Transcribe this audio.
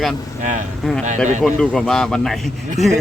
กัน ได้ แต่ไปค้นดูก่อนว่าวันไหน